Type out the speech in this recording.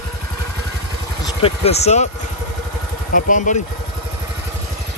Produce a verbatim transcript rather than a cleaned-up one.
Just pick this up. Hop on, buddy.